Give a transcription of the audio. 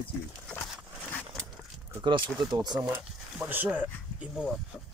Как раз вот эта вот самая большая и была.